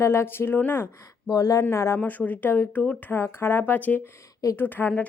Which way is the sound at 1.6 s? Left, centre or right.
Left.